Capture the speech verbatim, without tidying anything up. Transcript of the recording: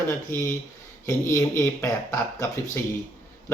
นาที เห็น EMA แปด ตัดกับ สิบสี่